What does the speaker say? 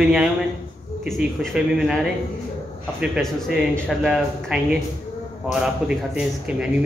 नहीं आया हूँ मैं, किसी खुशफहमी में ना रहे, अपने पैसों से इंशाल्लाह खाएंगे और आपको दिखाते हैं इसके मेन्यू में।